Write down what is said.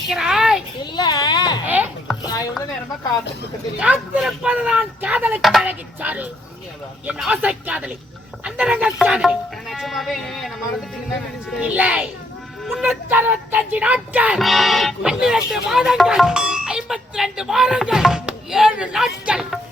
இருக்கிறாய்? இல்ல, நான் எவ்வளவு நேரமா காத்துட்டு இருக்கேன் தெரியுமா? காத்திருப்பதுதான் காதலுக்கு அழகு சாரு. என் ஆசை காதலி, அந்தரங்க காதலி. நான் நிஜமாவே என்ன மறந்துட்டீங்கன்னு நினைச்சேன். இல்லை, 365 நாட்கள், 12 மாதங்கள், 52 வாரங்கள், 7 நாட்கள்.